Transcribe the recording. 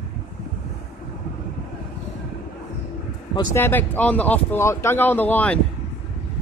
I'll stand back on the off the line. Don't go on the line.